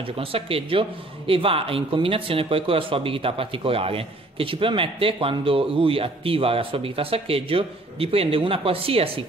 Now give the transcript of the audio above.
Con saccheggio e va in combinazione poi con la sua abilità particolare, che ci permette, quando lui attiva la sua abilità saccheggio, di prendere una qualsiasi